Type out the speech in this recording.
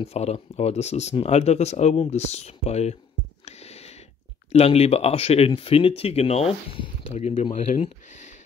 Vater. Aber das ist ein anderes Album, das ist bei Lang lebe Asche Infinity, genau. Da gehen wir mal hin.